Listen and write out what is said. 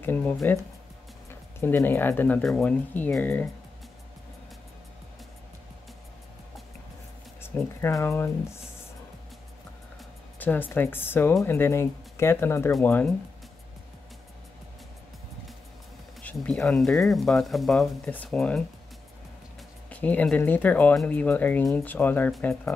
Can move it. And then I add another one here. Just make rounds, just like so. And then I get another one. Should be under, but above this one. Okay, and then later on, we will arrange all our petals.